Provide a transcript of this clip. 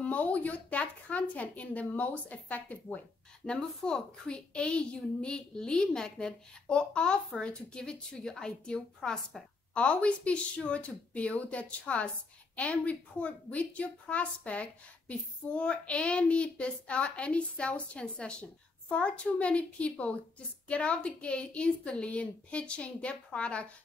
Promote that content in the most effective way. Number four, create unique lead magnet or offer to give it to your ideal prospect. Always be sure to build that trust and rapport with your prospect before any sales transaction. Far too many people just get out the gate instantly and pitching their product.